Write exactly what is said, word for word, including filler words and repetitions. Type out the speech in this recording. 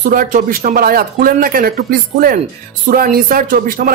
সূরার চব্বিশ নম্বর আয়াত খুলেন না কেন? একটু প্লিজ খুলেন। সূরা নিসার চব্বিশ নম্বর।